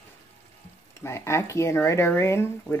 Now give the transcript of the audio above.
My ackee and red herring with